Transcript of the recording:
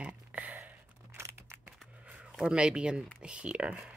Or maybe in here.